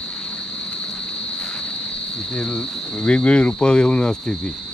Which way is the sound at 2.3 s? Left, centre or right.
Left.